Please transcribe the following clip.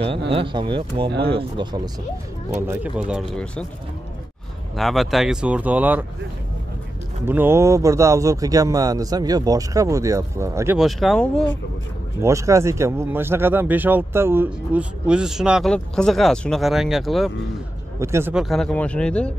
Ha, hamma yo'q, muammo yo'q, xudo xohlasa. Bo'ldi aka, bozoringiz bersin. Navbatdagisi, o'rtoqlar, buni birda обзор qilganman desam, yo boshqa bu deyaptilar. Aka, boshqami bu? Boshqasi ekan. Bu mana shunaqadan 5-6 ta o'zingiz shunaqa qilib qiziqasiz, shunaqa rangga qilib. O'tgan safar qanaqa mashina edi?